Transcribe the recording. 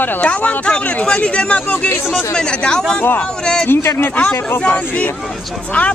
დავამთავრე თქვენი დემაგოგიის მოსმენა, დავამთავრე. ინტერნეტის ეპოქაში.